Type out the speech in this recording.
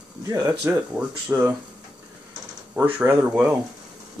Yeah, that's it. Works rather well.